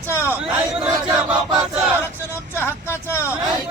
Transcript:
नाही कुणाच्या बापाचं. आरक्षण आमच्या हक्काचं.